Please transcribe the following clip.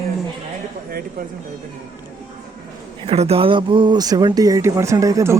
ఇక్కడ దాదాపు 70-80% అయితే.